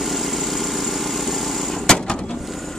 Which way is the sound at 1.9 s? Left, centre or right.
Centre.